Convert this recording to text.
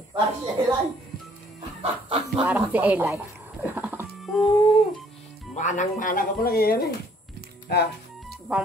Parang si Eli. Parang si Eli. Manang-mana ka pala kaya eh. Ah. Parang